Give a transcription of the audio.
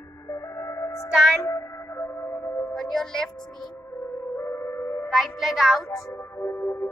Stand on your left knee, right leg out.